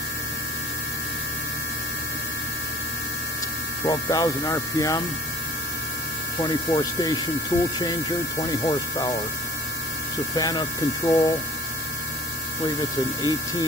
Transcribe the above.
12,000 RPM, 24 station tool changer, 20 horsepower. It's a Fanuc control. I believe it's an 18